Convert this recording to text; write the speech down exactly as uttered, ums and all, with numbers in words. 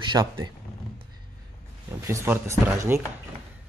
șapte. I-am prins foarte strajnic.